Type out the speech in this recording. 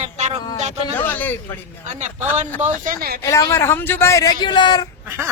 તારો સમજાતો નથી. અને પવન બહુ છે ને. એટલે અમારે સમજુભાઈ રેગ્યુલર.